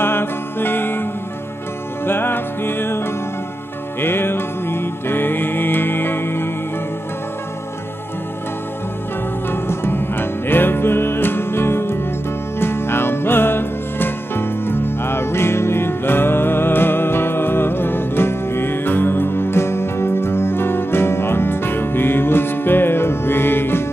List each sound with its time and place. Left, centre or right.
0.0 s music: left
2.0 s music: left
9.5 s music: left